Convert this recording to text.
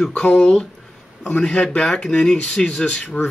Too cold. I'm going to head back, and then he sees this.